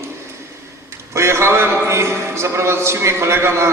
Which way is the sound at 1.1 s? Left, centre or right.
Right.